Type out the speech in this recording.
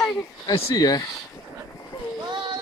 Eh sì, eh.